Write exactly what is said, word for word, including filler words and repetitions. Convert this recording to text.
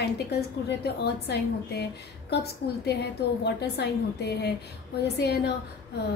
Pentacles खुल रहे तो अर्थ साइन होते हैं, कप्स खुलते हैं तो वाटर साइन होते हैं, और जैसे है ना।